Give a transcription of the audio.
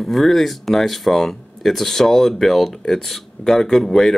Really nice phone. It's a solid build. It's got a good weight.